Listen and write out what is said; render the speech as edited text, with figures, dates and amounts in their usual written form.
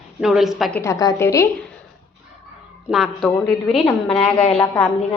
Noodles packet ಹಾಕತ್ತೀವಿ ರೀ. 4 ತೊಗೊಂಡಿದ್ವಿ ರೀ ನಮ್ಮ ಮನ್ಯಾಗ ಎಲ್ಲ ಫ್ಯಾಮ್ಲಿಗೆ.